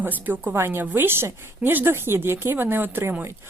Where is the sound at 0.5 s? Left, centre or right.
Right.